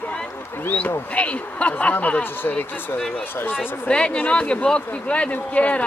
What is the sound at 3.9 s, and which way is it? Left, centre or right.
Speech, centre.